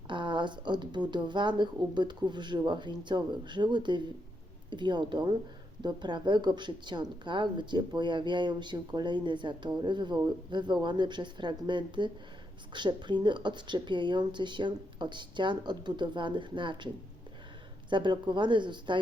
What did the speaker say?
Z odbudowanych ubytków w żyłach wieńcowych. Żyły te wiodą do prawego przedsionka, gdzie pojawiają się kolejne zatory wywołane przez fragmenty skrzepliny odczepiające się od ścian odbudowanych naczyń. Zablokowane zostają.